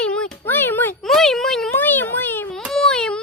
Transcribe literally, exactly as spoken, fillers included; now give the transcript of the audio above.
Muy, muy, muy, muy, muy, muy, muy, muy.